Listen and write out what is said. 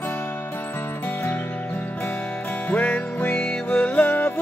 When we were lovers.